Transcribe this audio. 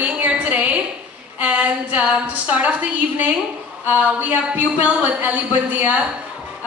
Being here today. And to start off the evening, we have Pupil with Ely Buendia.